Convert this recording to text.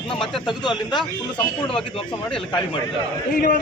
ಮತ್ತೆ ತೆಗೆದು ಅಲ್ಲಿಂದ ಫುಲ್ ಸಂಪೂರ್ಣವಾಗಿ ಧ್ವಂಸ ಮಾಡಿ ಅಲ್ಲಿ ಖಾಲಿ ಮಾಡಿದ್ದಾರೆ.